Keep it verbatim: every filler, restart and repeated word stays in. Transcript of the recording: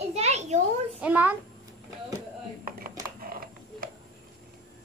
Is that yours? Iman? No, but like.